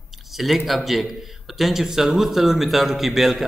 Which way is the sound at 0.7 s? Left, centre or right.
Centre.